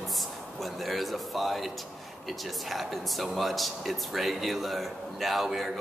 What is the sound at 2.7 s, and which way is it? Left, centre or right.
Speech, centre.